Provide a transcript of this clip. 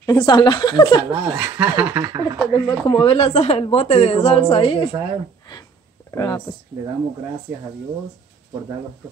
Ensalada. Ensalada. Tenemos como ve el bote de salsa ahí. Sal. Pues, le damos gracias a Dios por darnos estos.